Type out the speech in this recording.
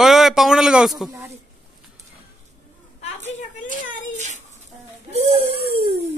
ओए ओए, पाँव ना लगाओ उसको। आपकी शक्ल नहीं आ रही।